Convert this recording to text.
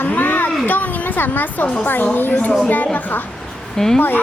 กล้องนี้มันสามารถส่งไปใน YouTube ได้ปะคะ ปล่อย